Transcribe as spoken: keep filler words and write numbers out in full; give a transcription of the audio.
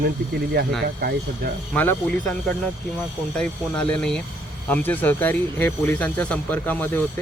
विनंती केलेली आहे का काय सध्या? मला पोलिसांकडनं किंवा कोणताही फोन आले नाही आहे. आमचे सहकारी हे पोलिसांच्या संपर्कामध्ये होते.